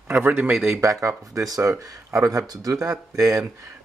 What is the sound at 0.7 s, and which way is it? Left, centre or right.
Speech, right.